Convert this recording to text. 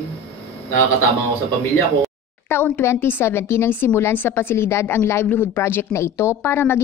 Nakakatabang ako sa pamilya ko. Taon 2017 nang simulan sa pasilidad ang livelihood project na ito para maging